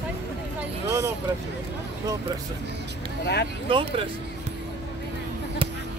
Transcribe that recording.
No, no pressure. No pressure. No pressure.